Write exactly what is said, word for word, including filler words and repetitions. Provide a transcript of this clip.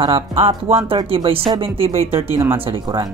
Harap at one thirty by seventy by thirty naman sa likuran.